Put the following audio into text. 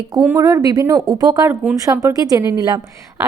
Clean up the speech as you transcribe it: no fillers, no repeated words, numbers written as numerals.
কুমড়োর বিভিন্ন উপকার গুণ সম্পর্কে জেনে নিলাম। আর।